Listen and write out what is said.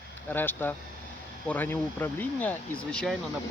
Решта органів управління і, звичайно, на